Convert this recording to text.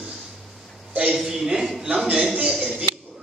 È il fine, l'ambiente è il vincolo.